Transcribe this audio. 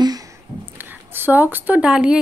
Socks तो डालिए।